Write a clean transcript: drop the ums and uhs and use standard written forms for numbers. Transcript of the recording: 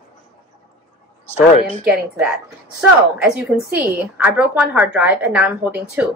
Storage. I am getting to that. So, as you can see, I broke one hard drive and now I'm holding two.